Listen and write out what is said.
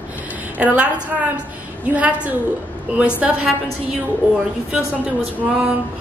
And a lot of times you have to, when stuff happened to you or you feel something was wrong.